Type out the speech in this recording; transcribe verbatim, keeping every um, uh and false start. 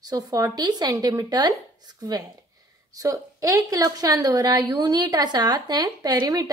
So forty centimeter square. So एक लक्षान दवरा, unit आसा तें पेरिमिटर.